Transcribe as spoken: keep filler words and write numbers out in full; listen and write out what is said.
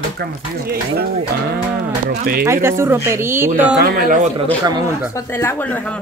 Dos camas, sí. Uh, ah, ropero. Ahí está su roperito. Una cama y la otra, dos camas juntas. El agua lo dejamos.